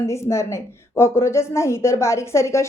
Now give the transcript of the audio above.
दिसणार नाही. कॉक्रोचच नाही तर बारीक सारीक.